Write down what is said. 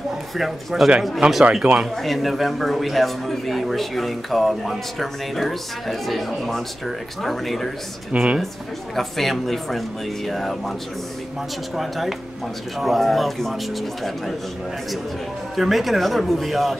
I forgot what the question was. Okay, I'm sorry. Go on. In November, we have a movie we're shooting called Monsterminators, as in Monster Exterminators. It's like a family-friendly monster movie. Monster Squad type? Monster Squad, Oh, I love Monster Squad. Goonies, that type of feel to it. They're making another movie,